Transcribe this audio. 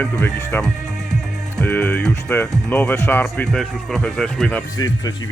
Jakiś tam już te nowe Sharpy też już trochę zeszły na psy w przeciwieństwie.